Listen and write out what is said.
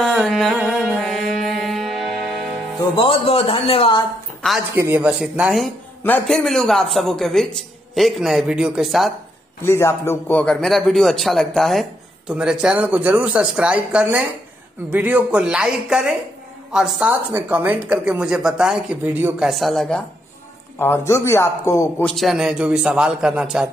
तो बहुत बहुत धन्यवाद। आज के लिए बस इतना ही। मैं फिर मिलूंगा आप सबों के बीच एक नए वीडियो के साथ। प्लीज आप लोग को अगर मेरा वीडियो अच्छा लगता है तो मेरे चैनल को जरूर सब्सक्राइब कर लें, वीडियो को लाइक करें और साथ में कमेंट करके मुझे बताएं कि वीडियो कैसा लगा। और जो भी आपको क्वेश्चन है, जो भी सवाल करना चाहते।